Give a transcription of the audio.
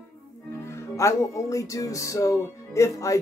I will only do so if I